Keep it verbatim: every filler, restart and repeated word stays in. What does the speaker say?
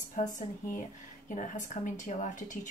Person here, you know, has come into your life to teach